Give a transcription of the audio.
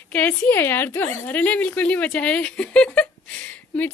कैसी है यार तू, हमारे लिए बिल्कुल नहीं बचा है।